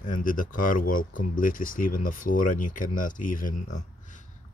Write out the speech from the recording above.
And the car will completely sleep on the floor and you cannot even